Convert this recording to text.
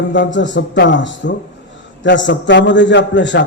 ग्रंथांचा सप्ताह असतो. त्या सप्ताहामध्ये जे आपल्या शाखा.